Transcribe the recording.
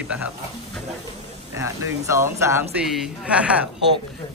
นะครับ นะฮะ1 2 3 4 5 6